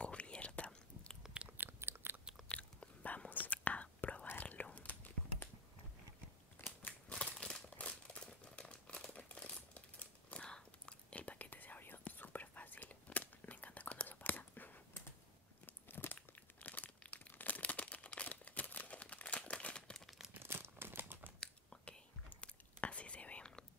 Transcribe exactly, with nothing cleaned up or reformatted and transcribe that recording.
Cubierta. Vamos a probarlo. El paquete se abrió súper fácil. Me encanta cuando eso pasa. Ok, así se ve.